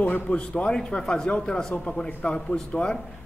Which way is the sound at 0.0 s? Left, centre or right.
Left.